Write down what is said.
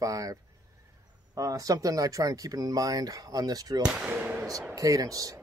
Something I try and keep in mind on this drill is cadence.